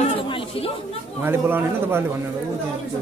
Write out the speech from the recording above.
उहाँले बोलाउने होइन, तपाईँहरूले भन्नु।